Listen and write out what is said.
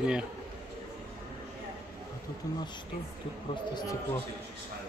А тут у нас что? Тут просто стекло.